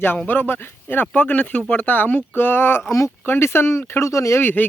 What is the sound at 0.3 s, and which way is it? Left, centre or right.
Speech, left.